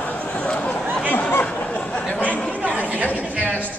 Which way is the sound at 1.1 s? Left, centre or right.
Left.